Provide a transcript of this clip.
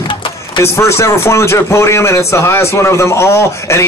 His first ever Formula Drift podium, and it's the highest one of them all. And he